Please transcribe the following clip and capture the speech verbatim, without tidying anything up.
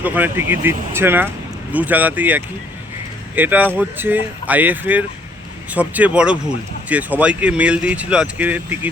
ওখানে টিকিট দিচ্ছে না, দু জায়গাতেই একই। এটা হচ্ছে আইএফের সবচেয়ে বড় ভুল, যে সবাইকে মেল দিয়েছিল আজকে টিকিট।